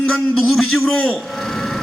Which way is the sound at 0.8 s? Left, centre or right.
Left.